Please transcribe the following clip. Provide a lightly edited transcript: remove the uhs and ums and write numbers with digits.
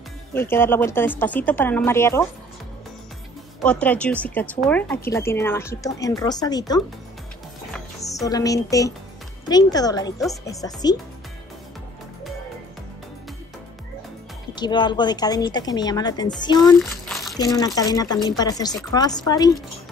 Y hay que dar la vuelta despacito para no marearlo. Otra Juicy Couture, aquí la tienen abajito en rosadito. Solamente 30 dolaritos, es así. Aquí veo algo de cadenita que me llama la atención. Tiene una cadena también para hacerse crossbody.